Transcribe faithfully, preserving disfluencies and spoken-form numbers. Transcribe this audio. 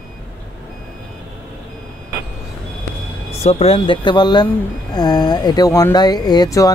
So friend, দেখতে পারলেন এটা Hyundai H one.